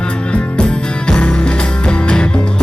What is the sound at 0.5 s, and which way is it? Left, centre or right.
Music, left.